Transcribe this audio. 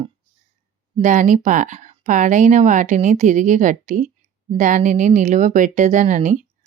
దాని పాడైన వాటిని తిరిగి కట్టి దానిని నిలువబెట్టెదనని.